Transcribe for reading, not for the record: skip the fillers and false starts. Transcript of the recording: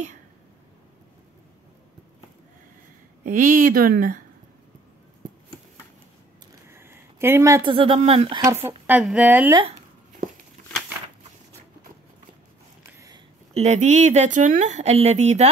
عيد. كلمة تتضمن حرف الذال. لذيذة، اللذيذة.